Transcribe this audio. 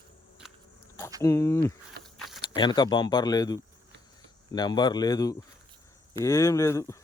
వెనక బంపర్ లేదు, నెంబర్ లేదు, ఏం లేదు.